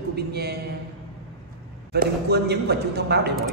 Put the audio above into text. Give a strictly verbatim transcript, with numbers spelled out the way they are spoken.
Của Bin nha. Và đừng quên nhấn vào chuông thông báo để mỗi.